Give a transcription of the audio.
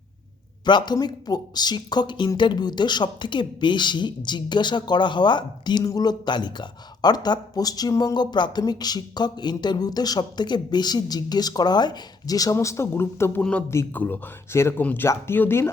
প্রাথমিক শিক্ষক ইন্টারভিউতে সবথেকে বেশি জিজ্ঞাসা করা হওয়া দিনগুলোর তালিকা, অর্থাৎ পশ্চিমবঙ্গ প্রাথমিক শিক্ষক ইন্টারভিউতে সবথেকে বেশি জিজ্ঞেস করা হয় যে সমস্ত গুরুত্বপূর্ণ দিকগুলো, সেরকম জাতীয় দিন।